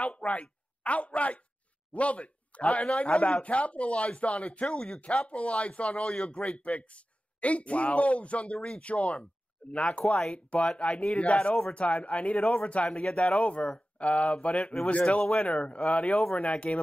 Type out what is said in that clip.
Outright. Outright. Love it. And I know you capitalized on it, too. You capitalized on all your great picks. 18 lows under each arm. Not quite, but I needed that overtime. I needed overtime to get that over. But it was still a winner, the over in that game.